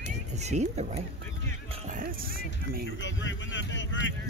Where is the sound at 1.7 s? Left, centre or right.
Right.